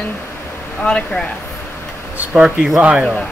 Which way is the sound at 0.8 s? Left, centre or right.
Centre.